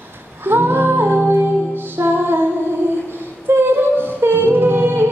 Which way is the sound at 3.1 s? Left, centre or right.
Right.